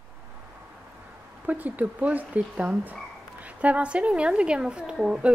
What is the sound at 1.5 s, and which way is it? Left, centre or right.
A woman's voice, right.